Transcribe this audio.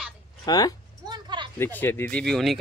हाँ देखिए दीदी भी उन्हीं।